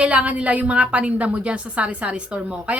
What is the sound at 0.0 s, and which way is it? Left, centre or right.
A woman's voice, right.